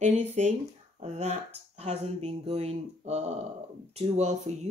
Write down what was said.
Anything that hasn't been going too well for you.